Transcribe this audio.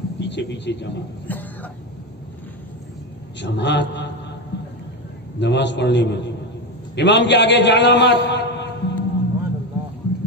पीछे पीछे जमात, जमात नमाज पढ़ने में इमाम के आगे जाना मत।